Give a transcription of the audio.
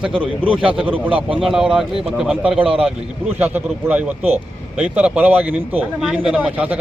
ಇಬ್ಬರೂ ಶಾಸಕರು ಕೂಡ, ಪೊನ್ನಣ್ಣ ಅವರಾಗಲಿ ಮತ್ತು ಮಂತರ್ಗೌಡ ಅವರಾಗಲಿ, ಇಬ್ಬರೂ ಶಾಸಕರು ಕೂಡ ಇವತ್ತು ರೈತರ ಪರವಾಗಿ ನಿಂತು ಈ ಹಿಂದೆ ನಮ್ಮ ಶಾಸಕ.